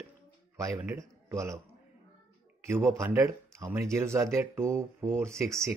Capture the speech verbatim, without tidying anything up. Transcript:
five hundred twelve. Cube of hundred, how many zeros are there? two, four, six, six.